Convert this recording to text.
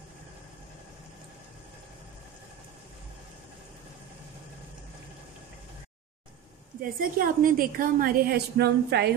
जैसा कि आपने देखा हमारे hash brown fry.